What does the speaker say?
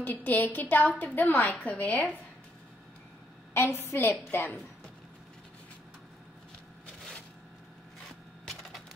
To take it out of the microwave and flip them.